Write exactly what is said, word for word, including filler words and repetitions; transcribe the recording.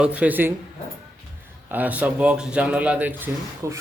South facing, আর সব box জানালা দেখছেন, খুব।